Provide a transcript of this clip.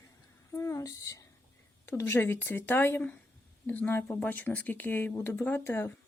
Ну, ось. Тут вже відцвітає. Не знаю, побачу, наскільки я її буду брати.